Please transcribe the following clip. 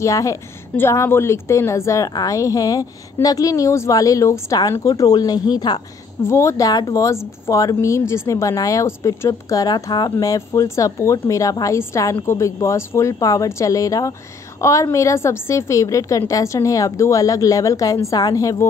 किया है, जहां वो लिखते नजर आए हैं, नकली न्यूज़ वाले लोग स्टैन को ट्रोल नहीं था वो, that was for meme, जिसने बनाया उस पर ट्रिप करा था। मैं फुल सपोर्ट मेरा भाई स्टैन को, big boss full power चलेगा और मेरा सबसे फेवरेट कंटेस्टेंट है अब्दू, अलग लेवल का इंसान है वो।